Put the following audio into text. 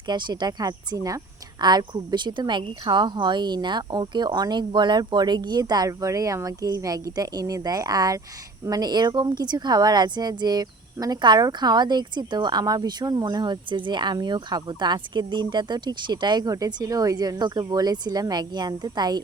আর সেটা খাচ্ছি না। আর খুব বেশি তো ম্যাগি খাওয়া হয়ই না। ওকে অনেক বলার পরে গিয়ে তারপরেই আমাকে এই ম্যাগিটা এনে দেয়। আর মানে এরকম কিছু খাবার আছে যে মানে কারোর খাওয়া দেখছি তো আমার ভীষণ মনে হচ্ছে যে আমিও খাবো। তো আজকের দিনটা তো ঠিক সেটাই ঘটেছিল, ওই জন্য ওকে বলেছিলাম ম্যাগি আনতে, তাই।